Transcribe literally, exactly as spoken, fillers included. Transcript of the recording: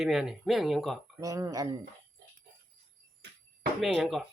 แม่นี่แม่งหยังเกาะ แมงอัน แม่งหยังเกาะ